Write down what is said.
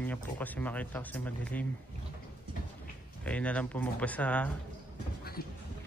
Niyo po kasi makita kasi madilim. Kayo na lang po magbasa ha.